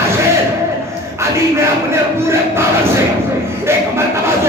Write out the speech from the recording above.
शेर अली ने अपने पूरे पावर से एक मर्तबा।